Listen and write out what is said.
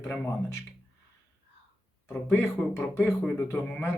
Приманочки. Пропихую, пропихую до того моменту.